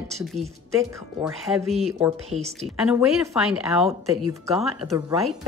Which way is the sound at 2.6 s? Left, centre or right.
Centre.